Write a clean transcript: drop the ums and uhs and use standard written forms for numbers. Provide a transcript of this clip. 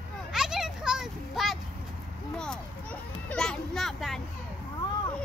I gonna call it bad. No, bad, not bad.